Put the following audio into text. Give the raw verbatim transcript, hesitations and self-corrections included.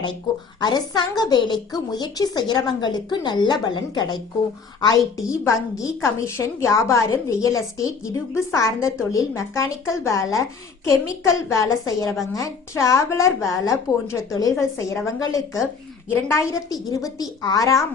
கிடைக்கும். அரசாங்க வேலைக்கு முயற்சி செய்யறவங்களுக்கு நல்ல பலன் கிடைக்கும். ஐடி, வங்கி, கமிஷன் வியாபாரம், ரியல் எஸ்டேட், இரும்பு சார்ந்த தொழில், மெக்கானிக்கல் வேலை, கெமிக்கல் வேலை செய்யறவங்க, டிராவலர் வேலை போன்ற தொழில்கள் செய்யறவங்களுக்கு இரண்டாயிரத்தி இருபத்தி ஆறாம்.